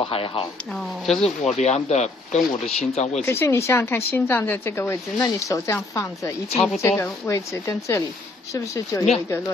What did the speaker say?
还好。哦。就是我量的跟我的心脏位置。可是你想想看，心脏在这个位置，那你手这样放着，一定这个位置跟这里是不是就有一个落？